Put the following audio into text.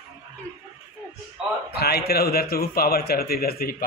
और खाई तरह उधर से वो पावर चढ़ते, इधर से ही।